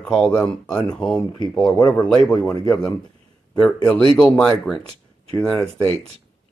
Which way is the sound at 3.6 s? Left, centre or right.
Centre.